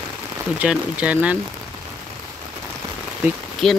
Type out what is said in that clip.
Hujan-hujanan bikin.